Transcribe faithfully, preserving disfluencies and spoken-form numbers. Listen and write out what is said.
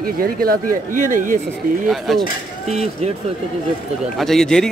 ये जेरी कहलाती है। ये नहीं, ये सस्ती है, ये एक सौ तीस, डेढ़ सौ, एक सौ तीस, डेढ़ सौ तक जाती है। अच्छा, ये जेरी।